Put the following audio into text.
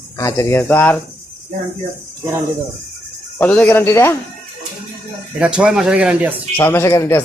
আচ্ছা ঠিক আছে। তো আর গ্যারান্টি দেবো। কত গ্যারান্টিটা? এটা 6 মাসের গ্যারান্টি আছে। 6 মাসের গ্যারান্টি আছে।